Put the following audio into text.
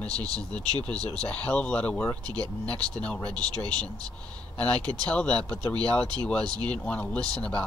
Organizations, the truth is it was a hell of a lot of work to get next to no registrations. And I could tell that, but the reality was you didn't want to listen about